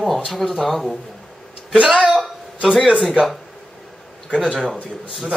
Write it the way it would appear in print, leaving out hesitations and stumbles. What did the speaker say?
뭐 차별도 당하고 뭐. 괜찮아요! 저 생일이었으니까. 근데 저 형 어떻게 수다.